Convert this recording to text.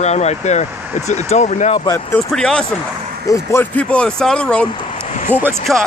Around right there. It's over now, but it was pretty awesome. There was a bunch of people on the side of the road, whole bunch of cops.